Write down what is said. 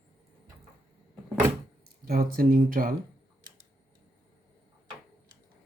এটা হচ্ছে নিউট্রাল।